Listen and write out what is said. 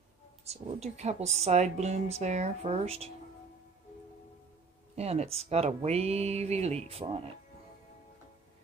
So we'll do a couple side blooms there first. And it's got a wavy leaf on it.